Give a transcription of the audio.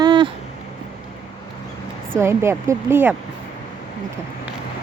สวยแบบเรียบๆ นี่ค่ะ